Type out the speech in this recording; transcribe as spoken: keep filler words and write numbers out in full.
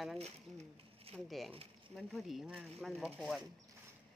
มัน อืม มันแดง มันพอดีงาม มันบ่ควร